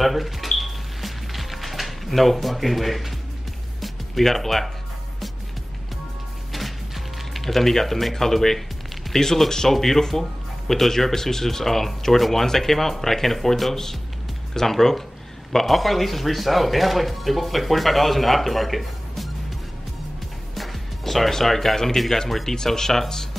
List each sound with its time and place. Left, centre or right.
0.0 s music: centre
7.3 s speech: centre
20.5 s music: centre
21.3 s speech: centre